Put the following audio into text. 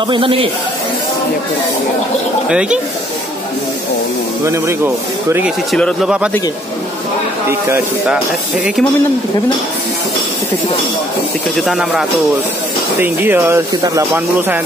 Apa pinten iki? Iki? Gone mriku. Gor iki 1 2 3 4 iki. 3 juta. Iki mau pinten? 3 pinten? 3 juta. 3.600.000. Tinggi ya sekitar 80 cm.